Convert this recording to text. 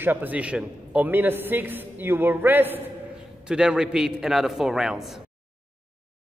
Push-up position. On minute 6, you will rest to then repeat another 4 rounds.